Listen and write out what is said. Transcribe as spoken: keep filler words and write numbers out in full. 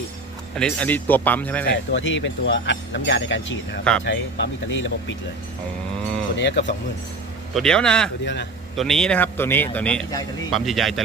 อันนี้อันนี้ตัวปั๊มใช่ไหม ใช่ พี่ ตัวที่เป็นตัวอัดน้ำยาในการฉีดนะครับ ครับ ใช้ปั๊มอิตาลีระบบปิดเลย อ๋อ ตัวนี้เกือบสองหมื่น ตัวเดียวนะ ตัวเดียวนะ ตัวนี้นะครับตัวนี้ตัวนี้ ปั๊มฉีดยาอิตาลี ปั๊มฉีดยาอิตา